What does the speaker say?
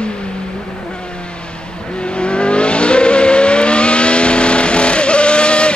(no speech)